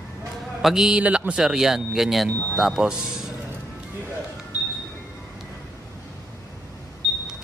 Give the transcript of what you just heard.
Pag ilalak mo sir, yan, ganyan. Tapos,